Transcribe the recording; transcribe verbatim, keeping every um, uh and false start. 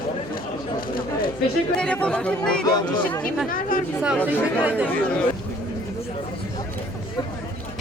Teşekkür Telefonum kimdeydi? Sağ ol, teşekkür ederim.